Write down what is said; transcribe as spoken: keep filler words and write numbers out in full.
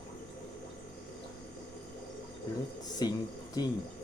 เล็กซิงจี้